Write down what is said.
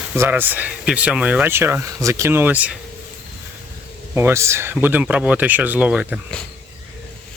Зараз 6:30 вечора, закинулись. Ось, будемо пробувати щось зловити.